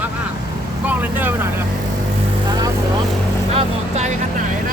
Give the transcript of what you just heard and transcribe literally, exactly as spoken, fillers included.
ครับอ่ะกล้อง render ไปหน่อยเลย นะครับผมถ้าสนใจคันไหนนะ